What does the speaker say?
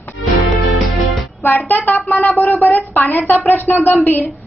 वाढत्या तापमानाबरोबरच पाण्याचा प्रश्न गंभीर.